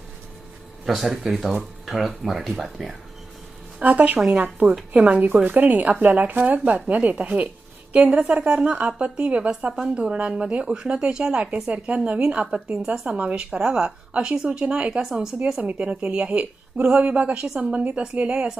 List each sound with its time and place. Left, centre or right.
0.9 s speech: centre
3.8 s speech: right
12.9 s speech: right; by 15.3 s centre
15.6 s speech: right
16.9 s speech: right